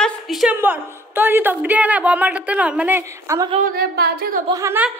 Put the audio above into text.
ডিচেম্বৰ। তো আজি দগৰি খানা হ'ব আমাৰ তাতে নহয়, মানে আমাৰ ঘৰতে বাজেট হ'ব খানা।